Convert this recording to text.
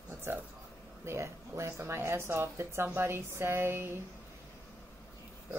What's up? Yeah, laughing my ass off. Did somebody say?